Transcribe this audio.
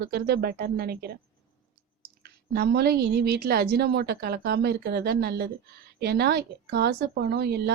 கொடுக்கறது பெட்டர்னு நினைக்கிறேன். நம்மளும் இனி வீட்டில் அஜினமோட்டோ கலக்காமல் இருக்கிறது தான் நல்லது. ஏன்னா காசு பணம் எல்லா.